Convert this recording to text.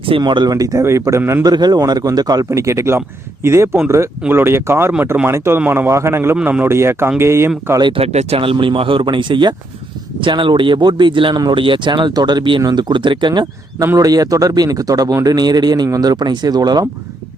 Model வண்டி தேவைப்படும் நண்பர்கள் ஓனருக்கு வந்து கால் பண்ணி கேட்டுக்கலாம். இதே போன்று உங்களுடைய கார் மற்றும் அனைத்து விதமான வாகனங்களும் நம்மளுடைய காங்கேயம் காலை டிராக்டர் சேனல் மூலியமாக விற்பனை செய்ய சேனலுடைய போர்ட் பேஜில் நம்மளுடைய சேனல் தொடர்பு எண் வந்து கொடுத்துருக்கேங்க. நம்மளுடைய தொடர்பு எண்ணுக்கு தொடர்பு கொண்டு நேரடியாக நீங்கள் வந்து விற்பனை செய்து கொள்ளலாம்.